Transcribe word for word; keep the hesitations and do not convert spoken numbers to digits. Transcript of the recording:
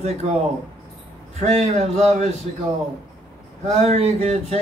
The goal. Prema and love is the goal. However you can attain.